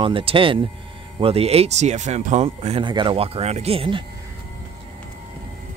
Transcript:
On the 10, well, the 8 CFM pump, and I gotta walk around again.